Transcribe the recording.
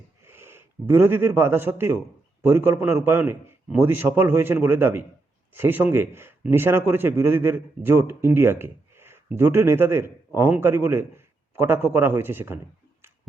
বিরোধীদের বাধা সত্ত্বেও পরিকল্পনা রূপায়ণে মোদী সফল হয়েছেন বলে দাবি। সেই সঙ্গে নিশানা করেছে বিরোধীদের জোট ইন্ডিয়াকে। জোটের নেতাদের অহংকারী বলে কটাক্ষ করা হয়েছে সেখানে।